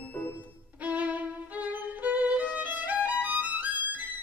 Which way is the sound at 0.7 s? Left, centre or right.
Right.